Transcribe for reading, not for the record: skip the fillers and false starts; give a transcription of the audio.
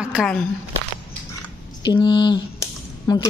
Makan. Ini mungkin.